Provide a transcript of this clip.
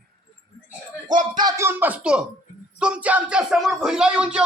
कोपटात येऊन बसतो, तुमच्या आमच्या समोर भुईला येऊन.